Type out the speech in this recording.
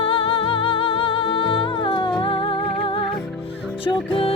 Çok.